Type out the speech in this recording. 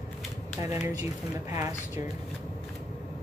That energy from the past, you're